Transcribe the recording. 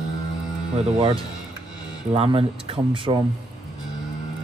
Where the word laminate comes from.